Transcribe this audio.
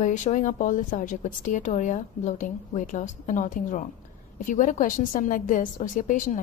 Where you're showing up all lethargic with steatorrhea, bloating, weight loss, and all things wrong. If you get a question stem like this or see a patient like